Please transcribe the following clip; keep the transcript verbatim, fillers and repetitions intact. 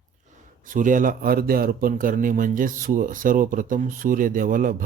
सूर्याला अर्घ्य अर्पण करणे म्हणजे सु सर्वप्रथम सूर्यदेवाला.